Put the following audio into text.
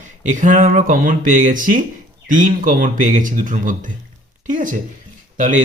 এখানে আমরা কমন পেয়ে গেছি 3, কমন পেয়ে গেছি দুটোর মধ্যে, ঠিক আছে? তাহলে।